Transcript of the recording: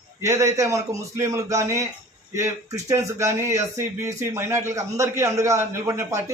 ఏదైతే మనకు ముస్లింలకు కానీ, ఏ క్రిస్టియన్స్ కానీ, ఎస్సీ, బీసీ, మైనార్టీలకు అందరికీ అండగా నిలబడిన పార్టీ.